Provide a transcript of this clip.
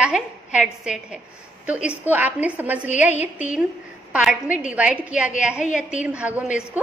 है, हेडसेट है। तो इसको आपने समझ लिया, ये तीन पार्ट में डिवाइड किया गया है या तीन भागों में इसको।